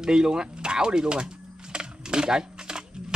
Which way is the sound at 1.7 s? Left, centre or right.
Right.